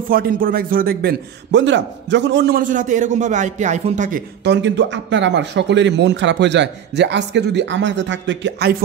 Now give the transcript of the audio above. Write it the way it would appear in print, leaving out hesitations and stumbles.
14 Pro Max ধরে দেখবেন। বন্ধুরা, যখন অন্য মানুষের হাতে এরকমভাবে একটি আইফোন থাকে তখন কিন্তু আপনার আমার সকলেরই মন খারাপ হয়ে যায় যে আজকে যদি আমার হাতে থাকতো একটি আইফোন।